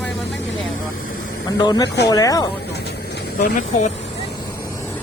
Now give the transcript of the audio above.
มันไม่มีแรงวะ มันโดนแมคโครแล้ว โดนแมคโคร